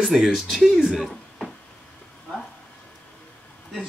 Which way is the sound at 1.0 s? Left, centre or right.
Centre.